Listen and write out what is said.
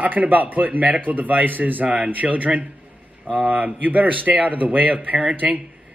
Talking about putting medical devices on children, you better stay out of the way of parenting.